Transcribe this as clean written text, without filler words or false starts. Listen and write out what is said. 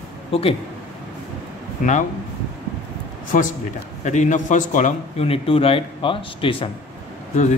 Okay, now first data, that in the first column you need to write a station. So